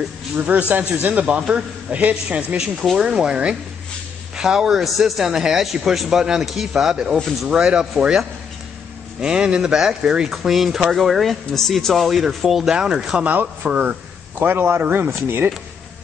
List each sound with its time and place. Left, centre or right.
0.5 s a man's voice: right
2.5 s a man's voice: centre
7.4 s a man's voice: centre
9.2 s a man's voice: centre
10.3 s speech: centre
12.7 s a man's voice: centre
13.2 s speech: right
14.4 s a man's voice: right